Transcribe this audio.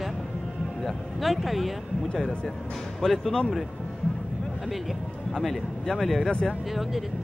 Ya. No hay cabida. Muchas gracias. ¿Cuál es tu nombre? Amelia. Amelia. Ya, Amelia, gracias. ¿De dónde eres tú?